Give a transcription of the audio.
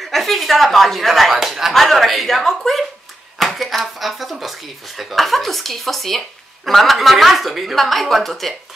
È finita la pagina, dai. Pagina. Allora chiudiamo qui. Anche, ha fatto un po' schifo ste cose. Ha fatto schifo, sì. Ma mai quanto te.